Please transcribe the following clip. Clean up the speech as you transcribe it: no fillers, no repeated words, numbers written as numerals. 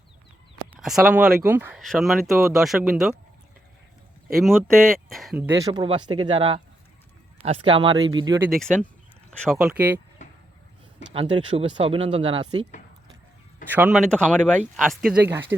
আসসালামু আলাইকুম সম্মানিত দর্শকবৃন্দ, এই মুহূর্তে দেশ ও প্রবাস থেকে যারা আজকে আমার এই ভিডিওটি দেখছেন সকলকে আন্তরিক শুভেচ্ছা অভিনন্দন জানাচ্ছি। সম্মানিত খামারি ভাই, আজকে যে ঘাসটি